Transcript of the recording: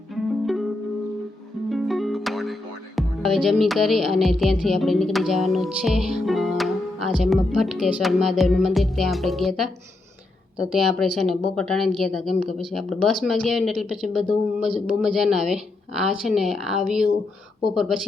હવે જમી કરી અને ત્યાંથી આપણે નીકળી જવાનું છે. આ છે ભટકેશ્વર મહાદેવનું મંદિર, ત્યાં આપણે ગયા હતા. તો ત્યાં આપણે છે ને બપોર ટાણે જ ગયા હતા, કેમ કે પછી આપણે બસમાં ગયા હોય ને એટલે પછી બધું બહુ મજા ના આવે. આ છે ને આ વ્યૂ બપોર પછી.